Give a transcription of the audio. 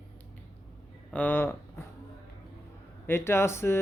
এটা আছে।